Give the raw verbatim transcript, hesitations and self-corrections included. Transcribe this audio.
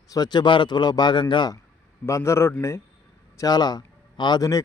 స్వచ్ఛ భారత్లో భాగంగా బందర్ రోడ్ని చాలా ఆధునిక.